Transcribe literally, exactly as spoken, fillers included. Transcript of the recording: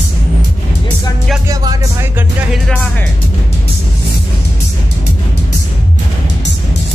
ये गंजा की आवाज है भाई, गंजा हिल रहा है।